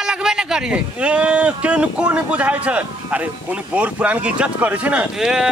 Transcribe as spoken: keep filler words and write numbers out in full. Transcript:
लगबे न करिए। ए केनको नहीं बुझाइ छै। अरे कोनो बूढ़ पुरान के इज्जत करै छै ने।